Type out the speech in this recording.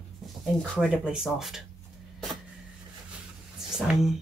Incredibly soft. It's